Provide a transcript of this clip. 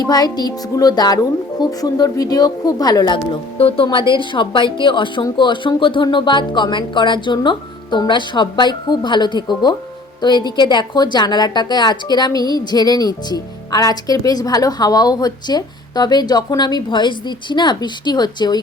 ভাই, টিপসগুলো দারুণ, খুব সুন্দর ভিডিও, খুব ভালো লাগলো। তো তোমাদের সবাইকে অসংখ্য অসংখ্য ধন্যবাদ কমেন্ট করার জন্য। তোমরা সবাই খুব ভালো থেকো গো। তো এদিকে দেখো জানালাটাকে আজকের আমি ঝেড়ে নিচ্ছি, আর আজকের বেশ ভালো হাওয়াও হচ্ছে। তবে যখন আমি ভয়েস দিচ্ছি না, বৃষ্টি হচ্ছে, ওই।